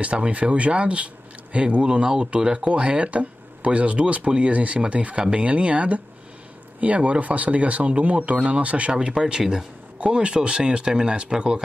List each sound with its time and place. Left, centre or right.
0.0 s speech: right
8.9 s speech: right